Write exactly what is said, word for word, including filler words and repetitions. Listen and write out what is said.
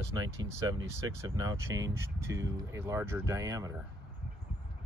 This nineteen seventy-six have now changed to a larger diameter.